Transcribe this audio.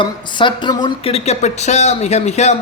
சற்று முன் கிடைக்கப்பெற்ற மிக மிக